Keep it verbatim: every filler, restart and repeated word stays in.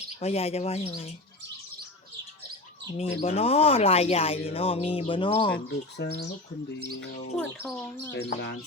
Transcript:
ว่ายายจะว่ายังไง มีบ่นอลายยายนี่นอมีบ่นอ เป็นลูกสาวคนเดียว ปวดท้องอ่ะ เป็นหลาน